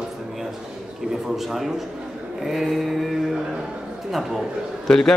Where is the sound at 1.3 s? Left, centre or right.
Centre.